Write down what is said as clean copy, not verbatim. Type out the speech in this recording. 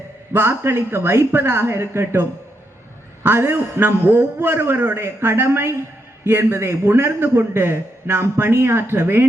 வாக்களிக்க வைப்பதாக இருக்கட்டும், அது நம் ஒவ்வொருவருடைய கடமை என்பதை உணர்ந்து கொண்டு நாம் பணியாற்ற வேண்டும்.